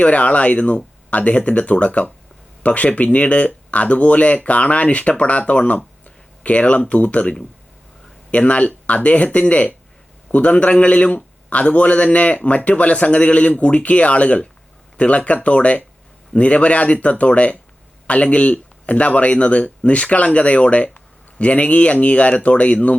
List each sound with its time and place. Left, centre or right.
0.0 s a man's voice: left